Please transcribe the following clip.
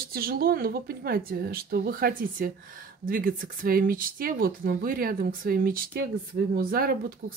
Тяжело, но вы понимаете, что вы хотите двигаться к своей мечте. Вот она, вы рядом, к своей мечте, к своему заработку, к